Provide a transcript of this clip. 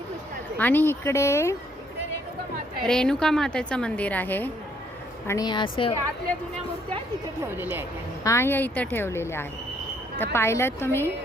आणि इकडे रेणुका मातेचं मंदिर आहे आणि असं आतल्या जुन्या मूर्त्या तिथे ठेवलेल्या आहेत. हा, या इथं ठेवलेले आहे. तर पाहिलं तुम्ही.